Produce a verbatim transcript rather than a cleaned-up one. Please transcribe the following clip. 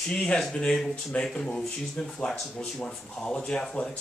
She has been able to make a move. She's been flexible. She went from college athletics.